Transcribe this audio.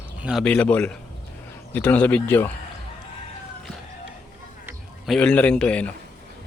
Na available. Dito lang sa video. May oil na rin to eh, no?